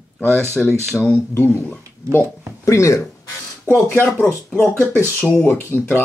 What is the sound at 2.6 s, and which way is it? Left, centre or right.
Speech, left.